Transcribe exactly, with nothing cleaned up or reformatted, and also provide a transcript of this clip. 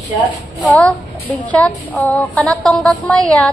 Oh, big shot. Oh, kanatong gagmay ya.